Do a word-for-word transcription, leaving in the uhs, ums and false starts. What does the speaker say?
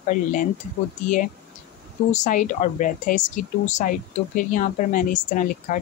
पर लेंथ होती है टू साइड और ब्रेथ है इसकी टू साइड। तो फिर यहाँ पर मैंने इस तरह लिखा।